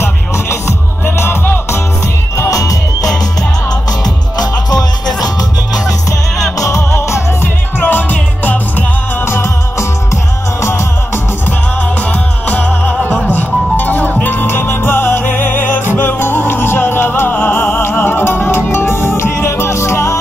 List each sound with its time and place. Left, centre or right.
0.0 s music: left
2.5 s music: left
4.0 s music: left
6.6 s music: left
7.4 s music: left
9.2 s music: left
12.0 s music: left